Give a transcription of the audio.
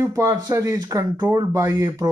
Parser is controlled by a